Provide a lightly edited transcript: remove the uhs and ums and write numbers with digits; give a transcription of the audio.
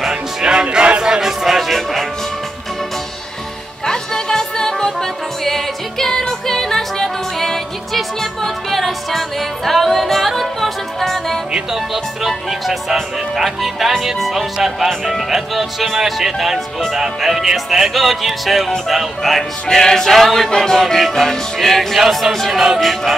Tańcz, jak gazda we strazie, tańcz. Każdy gazdę podpatruje, dzikie ruchy naśladuje, nikt dziś nie podpiera ściany, cały naród poszedł w tany. Ni to foxtrot, ni krzesany, taki taniec swą szarpanym, ledwo trzyma się tańc Buda, pewnie z tego dziw się udał. Tańcz, nie żałuj pobogi, tańcz, niech niosą ci nogi, tańcz.